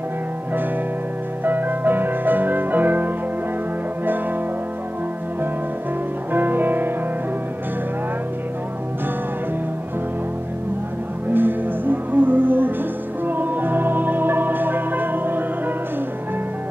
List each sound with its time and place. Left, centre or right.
1.4 s music: right
6.3 s music: right
11.3 s music: right